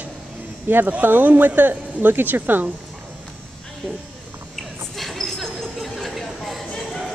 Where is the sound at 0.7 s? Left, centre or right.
Right.